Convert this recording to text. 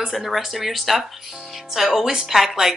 And the rest of your stuff. So I always pack like